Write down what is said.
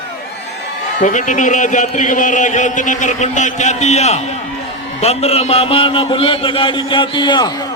ಕೊಗಟನೂರ ಜಾತ್ರೆಗೆ ಬಾರ ಗೆಳತಿನ ಕರ್ಕೊಂಡ ಖ್ಯಾತಿಯ, ಬಂದ್ರ ಮಾಮಾನ ಬುಲೆಟ್ ಗಾಡಿ ಖ್ಯಾತಿಯ.